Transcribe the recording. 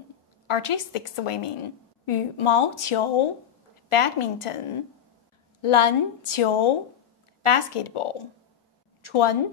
Artistic swimming. 羽毛球 badminton. 篮球 basketball. 传。